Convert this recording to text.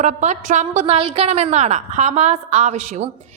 ഉറപ്പ് ട്രംപ് നൽകണമെന്നാണ് ഹമാസ് ആവശ്യവും.